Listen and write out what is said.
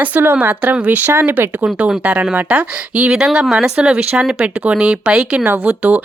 మనసులో మాత్రం విషాన్ని పెట్టుకుంటూ ఉంటారనమాట. ఈ విధంగా మనసులో విషాన్ని పెట్టుకొని పైకి నవ్వుతూ.